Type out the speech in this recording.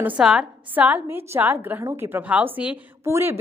अनुसार साल में 4 ग्रहणों के प्रभाव से पूरे।